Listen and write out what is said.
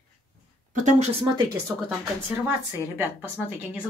Потому что смотрите, сколько там консервации, ребят, посмотрите, не